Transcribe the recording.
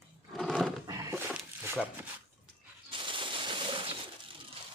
Buklap.